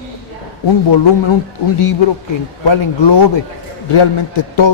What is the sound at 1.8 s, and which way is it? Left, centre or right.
A man's voice, left.